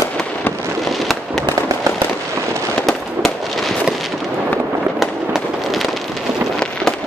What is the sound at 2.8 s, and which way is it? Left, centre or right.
Fireworks, centre.